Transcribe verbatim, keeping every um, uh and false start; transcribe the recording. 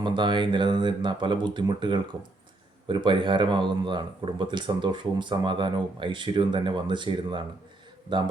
സംബന്ധമായി നിലനിന്നിരുന്ന പല ബുദ്ധിമുട്ടുകൾക്കും ഒരു പരിഹാരമാകുന്നതാണ്. കുടുംബത്തിൽ സന്തോഷവും സമാധാനവും ഐശ്വര്യവും തന്നെ വന്നു ചേരുന്നതാണ്. ദാമ്പ.